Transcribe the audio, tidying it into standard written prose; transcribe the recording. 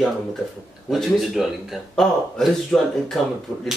ነው የምከፍለው፣ which means Residual income. አዎ፣ residual income.